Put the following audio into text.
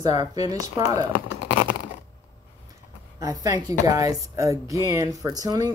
Our finished product. I thank you guys again for tuning